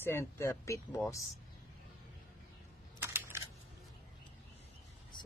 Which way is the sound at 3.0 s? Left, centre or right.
Centre.